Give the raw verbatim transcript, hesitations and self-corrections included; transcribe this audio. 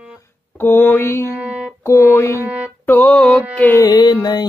कोई कोई टोके नहीं।